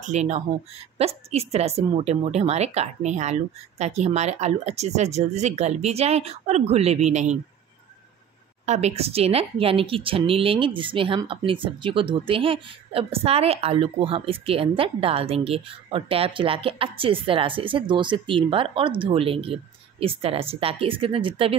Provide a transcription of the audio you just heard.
लेना हो, बस इस तरह से मोटे मोटे हमारे काटने हैं आलू, ताकि हमारे आलू अच्छे से जल्दी से गल भी जाएं और घुले भी नहीं। अब एक स्ट्रेनर यानी कि छन्नी लेंगे जिसमें हम अपनी सब्जी को धोते हैं। अब सारे आलू को हम इसके अंदर डाल देंगे और टैप चला के अच्छे इस तरह से इसे 2 से 3 बार और धो लेंगे इस तरह से, ताकि इसके अंदर जितना भी।